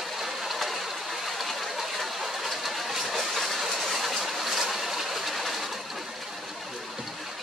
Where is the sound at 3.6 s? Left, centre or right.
Centre.